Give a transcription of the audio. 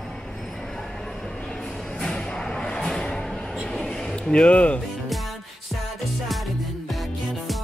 Yeah.